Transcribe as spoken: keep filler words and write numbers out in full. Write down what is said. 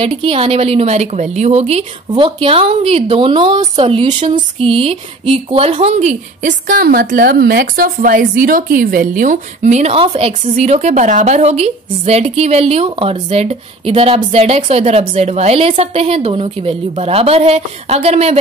की आने वाली न्यूमेरिक वैल्यू होगी वो क्या होंगी, दोनों सॉल्यूशंस की इक्वल होंगी। इसका मतलब max of Y zero की value min of x zero के बराबर होगी। Z की वैल्यू और z, इधर आप z x और इधर आप z y ले सकते हैं, दोनों की वैल्यू बराबर है। अगर मैं।